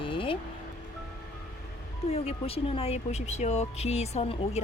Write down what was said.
또 여기 보시는 아이 보십시오. 기선옥이라.